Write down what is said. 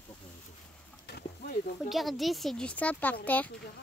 Regardez, c'est du sable par terre.